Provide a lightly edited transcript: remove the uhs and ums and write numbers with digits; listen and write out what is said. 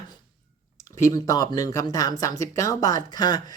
พิมพ์ตอบ 1คำถาม 39 บาทค่ะ